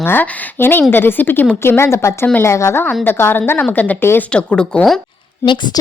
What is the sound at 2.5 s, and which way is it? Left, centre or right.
Speech, left.